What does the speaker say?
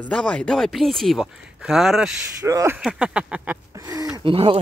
Давай, давай, принеси его. Хорошо. Молодец.